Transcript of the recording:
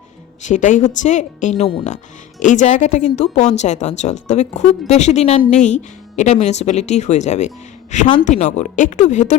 সেটাই হচ্ছে এই নমুনা। এই জায়গাটা কিন্তু পঞ্চায়েত অঞ্চল, তবে খুব বেশি দিন আর নেই, এটা মিউনিসিপ্যালিটি হয়ে যাবে। শান্তিনগর একটু ভেতর।